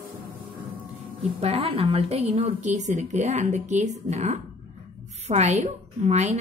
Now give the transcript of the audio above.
இப்போ நம்மள்ட்ட இன்னொரு கேஸ் இருக்குது. அந்த கேஸ்னா 5 மைனஸ்.